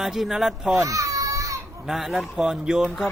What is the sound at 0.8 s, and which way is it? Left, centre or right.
Baby cry, right.